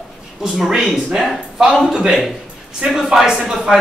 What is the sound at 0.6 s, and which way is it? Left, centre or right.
Speech, centre.